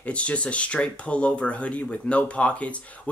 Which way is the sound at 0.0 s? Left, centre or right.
Left.